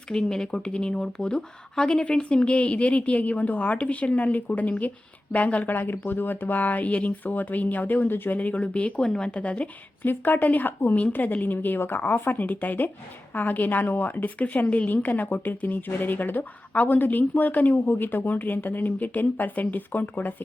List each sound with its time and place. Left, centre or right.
0.1 s speech: centre; by 5.6 s left
5.6 s speech: left
8.4 s speech: left
9.0 s speech: centre
10.0 s speech: left
11.1 s speech: left
14.3 s speech: left
17.8 s speech: left